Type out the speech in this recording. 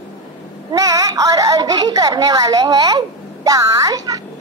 मैं और अर्घ करने वाले हैं डांस।